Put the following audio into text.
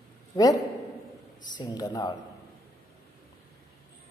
Where? Singanal.